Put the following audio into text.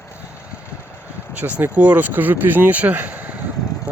Часнику розкажу пізніше.